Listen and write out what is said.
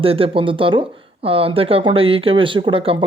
అయితే పొందుతారు. అంతేకాకుండా ఈకేవైసీ కూడా.